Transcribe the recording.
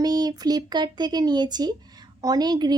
আমি ফ্লিপকার্ট থেকে নিয়েছি। অনেক।